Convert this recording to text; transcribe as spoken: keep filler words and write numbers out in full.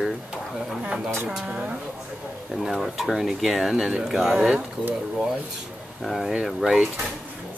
Uh, and another turn. And now a turn again, and it got it. Go right. All right, a right.